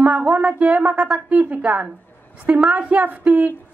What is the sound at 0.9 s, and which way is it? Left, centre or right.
A woman's voice, right.